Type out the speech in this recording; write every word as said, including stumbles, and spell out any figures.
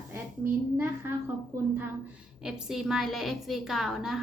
แอดมินนะคะ ขอบคุณทาง FC ใหม่และ FC เก่านะคะ